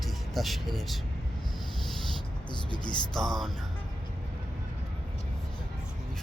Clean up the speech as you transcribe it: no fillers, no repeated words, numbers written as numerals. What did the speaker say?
তাশখন্দের, Uzbekistan. খুবই।